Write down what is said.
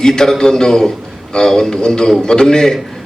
ಈ ಥರದ್ದೊಂದು ಒಂದು ಮೊದಲನೇ.